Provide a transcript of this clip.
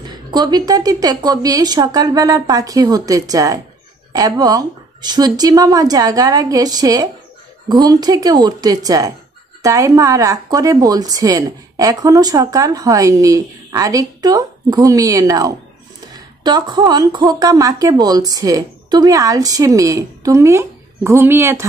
কবিতাটিতে কবি সকালবেলার পাখি হতে চায় এবং সূর্যি মামা জাগার আগে সে ঘুম থেকে উঠতে চায়। তাই মা রাগ করে বলছেন, এখনো সকাল হয়নি, আর একটু ঘুমিয়ে নাও। তখন খোকা মাকে বলছে, তুমি আলসে মেয়ে, তুমি ঘুমিয়ে থাকো।